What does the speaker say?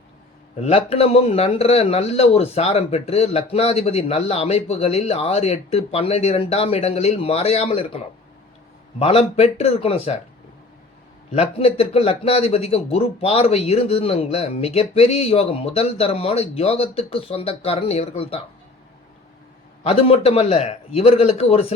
லக்னமும் நல்ல ஒரு சாரம் பெற்று லக்னாதிபதி நல்ல அமைப்புகளில் 6, 8, 12, 2ஆம் இடங்களில் மறையாமல் இருக்கணும், பலம் பெற்று இருக்கணும் சார். லக்னத்திற்கும் லக்னாதிபதிக்கும் குரு பார்வை இருந்ததுன்னு மிகப்பெரிய யோகம், முதல் தரமான யோகத்துக்கு சொந்தக்காரன் இவர்கள் தான். அது மட்டுமல்ல, இவர்களுக்கு ஒரு சில